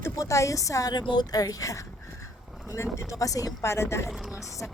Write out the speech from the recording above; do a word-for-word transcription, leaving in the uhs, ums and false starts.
Dito po tayo sa remote area. Nandito kasi yung paradahan ng mga sasakyan.